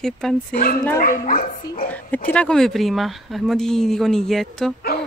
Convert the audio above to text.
Che panzella. Mettila come prima, a mo' di coniglietto.